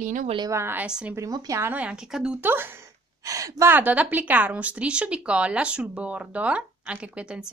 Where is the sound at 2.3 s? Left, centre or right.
Right.